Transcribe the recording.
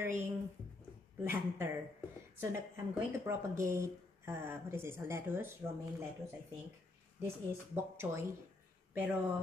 Planter. So I'm going to propagate, what is this? A lettuce, romaine lettuce, I think. This is bok choy. Pero